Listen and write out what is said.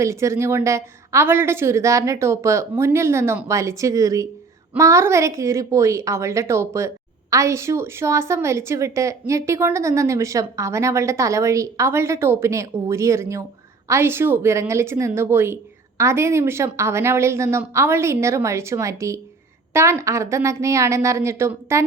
വലിച്ചെറിഞ്ഞുകൊണ്ട് അവളുടെ ചുരിദാറിന്റെ ടോപ്പ് മുന്നിൽ നിന്നും വലിച്ചു കീറി. മാറുവരെ കീറിപ്പോയി അവളുടെ ടോപ്പ്. ഐഷു ശ്വാസം വലിച്ചുവിട്ട് ഞെട്ടിക്കൊണ്ടു നിന്ന നിമിഷം അവൻ അവളുടെ തലവഴി അവളുടെ ടോപ്പിനെ ഊരിയെറിഞ്ഞു. ഐഷു വിറങ്ങലിച്ച് നിന്നുപോയി. അതേ നിമിഷം അവൻ അവളിൽ നിന്നും അവളുടെ ഇന്നറും അഴിച്ചു മാറ്റി. താൻ അർദ്ധനഗ്നയാണെന്നറിഞ്ഞിട്ടും തന്നെ.